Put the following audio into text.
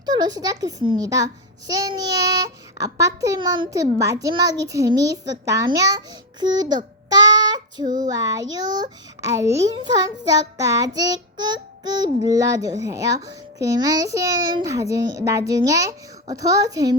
로 시작했습니다. 시엔이의 아파트먼트 마지막이 재미있었다면 구독과 좋아요, 알림 설정까지 꾹꾹 눌러주세요. 그러면 시엔은 나중에 더 재미.